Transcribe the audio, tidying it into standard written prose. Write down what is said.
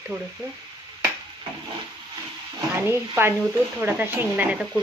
थोडंसं आणि पाणी ओतून थोडासा शेंगदाण्याचा कूट.